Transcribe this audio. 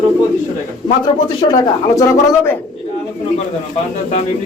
2500 টাকা। মাত্র 2500 টাকা। আলোচনা করা যাবে? এটা আলোচনা করা যাবে না, বান্দার দাম এমনি।